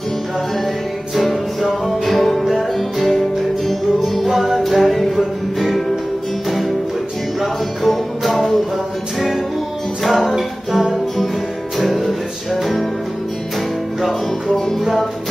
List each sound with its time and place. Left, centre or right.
1.1 s music: centre
4.2 s music: centre
7.8 s music: centre
10.0 s music: centre
11.8 s music: centre